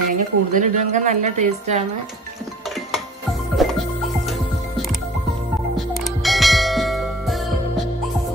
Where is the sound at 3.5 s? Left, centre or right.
Centre.